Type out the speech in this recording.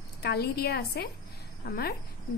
কালি দিয়া আছে আমাৰ।